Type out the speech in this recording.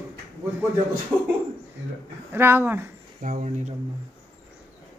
वो जातो। रावण। रावण ही रमना।